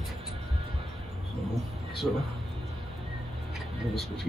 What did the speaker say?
So,